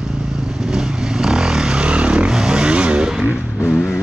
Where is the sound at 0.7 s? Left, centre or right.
Centre.